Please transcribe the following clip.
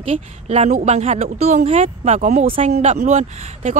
Là nụ bằng hạt đậu tương hết và có màu xanh đậm luôn. Thế.